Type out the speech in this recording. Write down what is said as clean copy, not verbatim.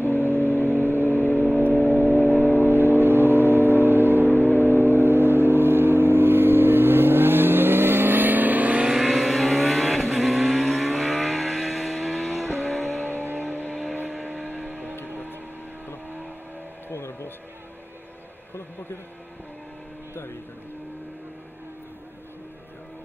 Bakhjulet. Kolla. 200 blås. Kolla på bakhjulet. Där gick den.